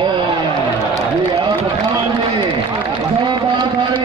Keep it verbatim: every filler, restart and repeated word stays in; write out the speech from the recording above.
جی ہاں پٹھان جی، زوردار تاڑی۔